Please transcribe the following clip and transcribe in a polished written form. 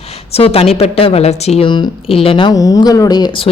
so தனிப்பட்ட வளர்ச்சியும் இல்லைன்னா உங்களுடைய